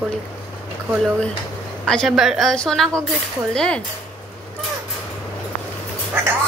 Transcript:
खोलोगे? अच्छा, सोना को गेट खोल दे।